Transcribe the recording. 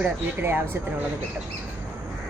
വീട്ടിലെ ആവശ്യത്തിനുള്ളത് കിട്ടും.